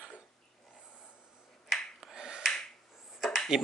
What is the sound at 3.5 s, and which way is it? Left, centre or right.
Speech, centre.